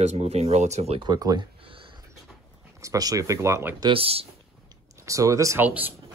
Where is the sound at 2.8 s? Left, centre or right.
Right.